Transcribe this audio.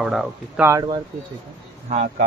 Okay. Card वार कुछ है क्या? हाँ.